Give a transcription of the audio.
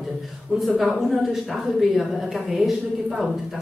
Und sogar unter de Stachelbeere e Garäschle gebaut, dass